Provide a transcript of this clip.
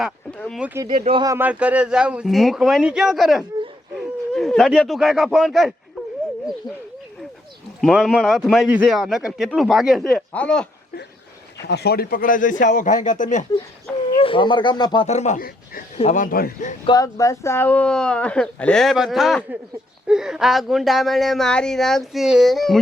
મૂકી દે ડોહા, માર ઘરે જાવું છે. મૂકવાની ક્યાં કરે? સાડિયા, તું કાંઈ કા ફોન કર. મણ મણ હાથમાં આવી છે આ, નકર કેટલું ભાગે છે. હાલો, આ સોડી પકડાઈ જશે. આવો ઘાય ગા તમે અમારા ગામના પાથરમાં. આ વાંધો નહીં. કોક બસાવો. અલે બંથા. આ ગુંડા મને મારી નાખશે.